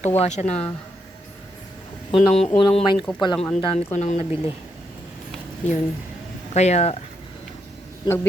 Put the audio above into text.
Tuwa siya na unang mine ko pa lang, ang dami ko nang nabili. Yun. Kaya.